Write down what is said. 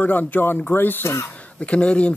On John Greyson, the Canadian.